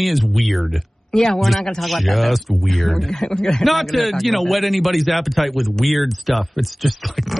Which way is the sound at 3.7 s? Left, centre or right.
Centre.